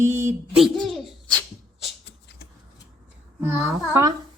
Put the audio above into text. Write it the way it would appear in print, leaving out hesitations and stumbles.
Дить. Мавпа.